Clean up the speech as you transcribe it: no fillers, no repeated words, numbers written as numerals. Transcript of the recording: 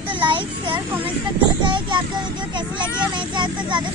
तो like share comment करके बताइए कि आपको वीडियो कैसी लगी है। मेरे चैनल को ज़्यादा।